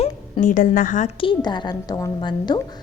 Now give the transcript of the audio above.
ನೀಡಲ್ನ ಹಾಕಿ ದಾರನ ತೊಗೊಂಡು ಬಂದು.